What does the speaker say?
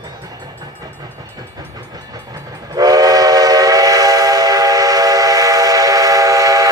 (no speech)